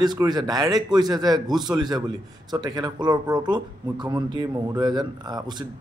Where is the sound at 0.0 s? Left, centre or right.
Centre.